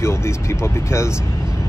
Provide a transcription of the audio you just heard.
These people because